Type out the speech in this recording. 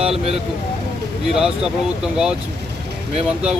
మేరకు ఈ రాష్ట్ర ప్రభుత్వం కావచ్చు, మేమంతా.